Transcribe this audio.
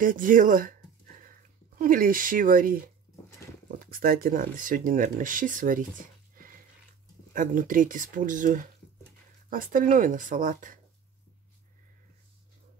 Дела. Или щи вари. Вот, кстати, надо сегодня, наверное, щи сварить. 1/3 использую. Остальное на салат.